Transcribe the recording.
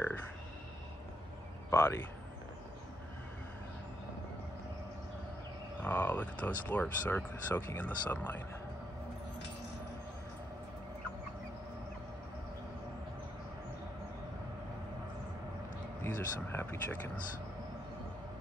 Body. Oh, look at those lorps soaking in the sunlight. These are some happy chickens.